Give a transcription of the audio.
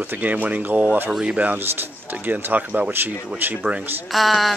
With the game-winning goal off a rebound, just again talk about what she brings.